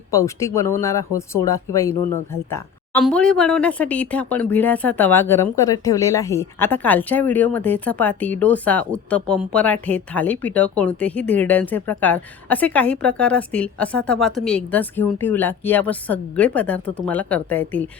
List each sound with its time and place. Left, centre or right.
0.1 s speech: centre